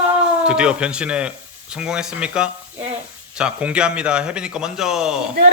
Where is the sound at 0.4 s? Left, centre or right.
Centre.